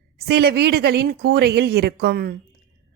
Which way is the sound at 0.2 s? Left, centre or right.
Right.